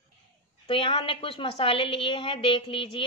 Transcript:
तो यहाँ हमने कुछ मसाले लिए हैं, देख लीजिए।